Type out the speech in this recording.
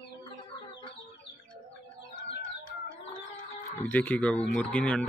देखिएगा वो मुर्गी ने अंडा।